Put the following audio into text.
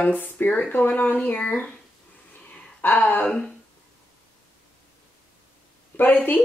Young spirit going on here. But I think